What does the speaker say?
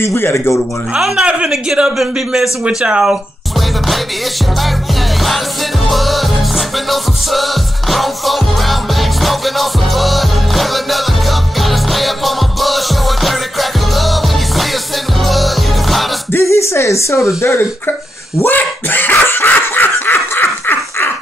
We gotta go to one of these. I'm not gonna get up and be messing with y'all. Baby, it's your birthday. Find us in the mud, sipping on some suds. Grown folk round back, smoking on some bud. Fill another cup, gotta stay up on my buzz. Show a dirty crack of love when you see us in the mud. You can find us. Did he say show the dirty crack? What?